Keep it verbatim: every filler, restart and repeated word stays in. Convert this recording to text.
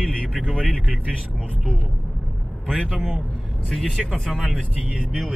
И приговорили к электрическому стулу. Поэтому среди всех национальностей есть белые.